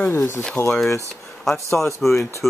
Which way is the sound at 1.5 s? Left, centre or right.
Left.